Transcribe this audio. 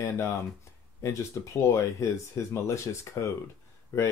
And just deploy his malicious code, right?